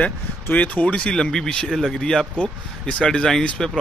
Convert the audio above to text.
है तो ये थोड़ी सी लंबी पीछे लग रही है आपको। इसका डिज़ाइन इस पर।